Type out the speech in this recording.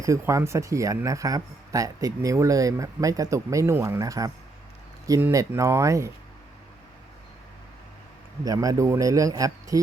คือความเสถียรนะครับ แตะติดนิ้วเลยไม่กระตุกไม่หน่วงนะครับ กินเน็ตน้อย เดี๋ยวมาดูในเรื่องแอปที่